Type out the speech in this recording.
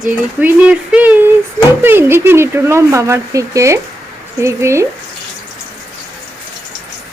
যে রিকুইনের ফেস, রিকুইন, রিকুইন একটু লম্বা আমার থেকে। রিকুইন।